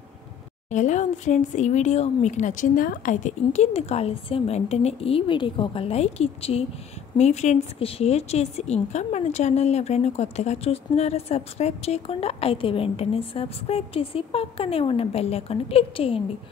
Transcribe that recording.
ఎలా ఉంది ఫ్రెండ్స్ ఈ వీడియో మీకు నచ్చిందా? అయితే ఇంకెందుకు ఆలస్యం, వెంటనే ఈ వీడియోకి ఒక లైక్ ఇచ్చి మీ ఫ్రెండ్స్కి షేర్ చేసి, ఇంకా మన ఛానల్ని ఎవరైనా కొత్తగా చూస్తున్నారా సబ్స్క్రైబ్ చేయకుండా, అయితే వెంటనే సబ్స్క్రైబ్ చేసి పక్కనే ఉన్న bell icon click చేయండి.